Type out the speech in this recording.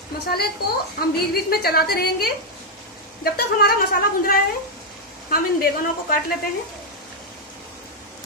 मसाले को हम बीच बीच में चलाते रहेंगे। जब तक हमारा मसाला भुन रहा है हम इन बैगनों को काट लेते हैं।